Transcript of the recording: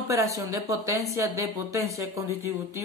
Operación de potencia con distributivo.